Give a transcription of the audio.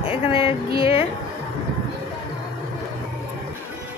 এখানে গিয়ে।